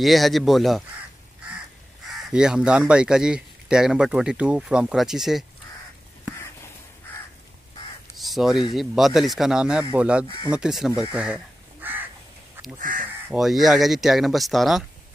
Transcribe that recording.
ये है जी बोला, ये हमदान भाई का जी, tag number 22 from Karachi से। सॉरी जी, बादल इसका नाम है, बोला 29 नंबर का है। और ये आ गया जी टैग नंबर 17।